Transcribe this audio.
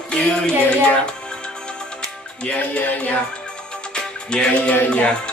You, yeah, yeah. Yeah, yeah, yeah. Yeah, yeah, yeah.